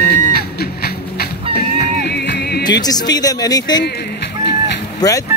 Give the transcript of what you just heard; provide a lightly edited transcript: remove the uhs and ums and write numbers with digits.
Do you just feed them anything? Bread?